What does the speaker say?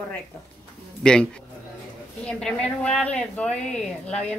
Correcto. Bien. Y en primer lugar les doy la bienvenida.